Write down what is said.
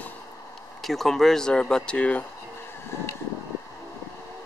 Cucumbers are about to